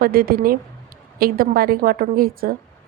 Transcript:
पद्धतीने एकदम बारीक वाटून घ्यायचं.